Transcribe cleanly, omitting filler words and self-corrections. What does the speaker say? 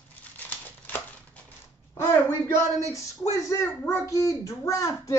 All right, we've got an exquisite rookie draft